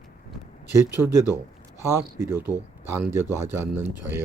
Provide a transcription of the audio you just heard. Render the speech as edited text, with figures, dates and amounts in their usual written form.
제초제도 화학비료도 방제도 하지 않는 저의